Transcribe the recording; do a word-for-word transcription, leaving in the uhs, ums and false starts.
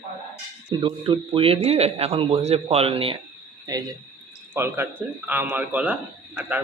দুধ টুধ পুড়িয়ে দিয়ে এখন বসেছে ফল নিয়ে। এই যে ফল খাচ্ছে, আম আর কলা। আর তার।